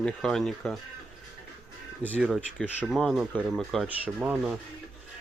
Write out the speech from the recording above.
Механіка. Зірочки Shimano, перемикач Shimano.